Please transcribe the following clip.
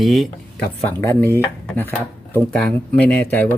นี้กับฝั่งด้านนี้นะครับ ตรงกลางไม่แน่ใจว่า